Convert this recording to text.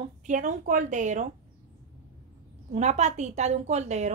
Tiene un cordero, una patita de un cordero.